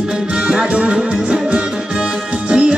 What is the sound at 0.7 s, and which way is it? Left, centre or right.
Music, right.